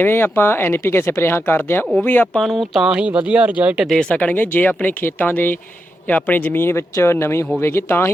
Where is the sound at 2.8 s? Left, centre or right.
Right.